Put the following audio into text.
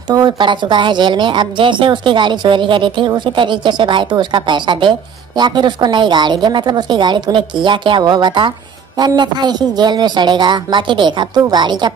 तो पड़ा चुका है जेल में। अब जैसे उसकी गाड़ी चोरी करी थी उसी तरीके से भाई तू उसका पैसा दे या फिर उसको नई गाड़ी दे, मतलब उसकी गाड़ी तूने किया क्या वो बता, अन्यथा इसी जेल में सड़ेगा। बाकी देख अब तू गाड़ी का।